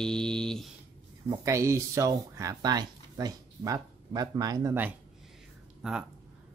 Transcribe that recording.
Một cây ISO hạ tay đây, bát máy nó đây. Đó.